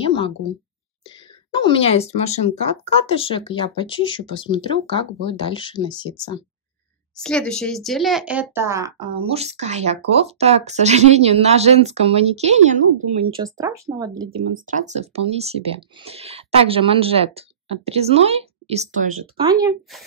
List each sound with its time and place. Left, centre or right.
0.0 s a sound: centre
1.0 s speech: centre
14.5 s speech: right
19.6 s a woman's voice: centre